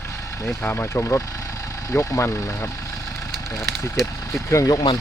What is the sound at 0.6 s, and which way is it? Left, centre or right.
Speech, left.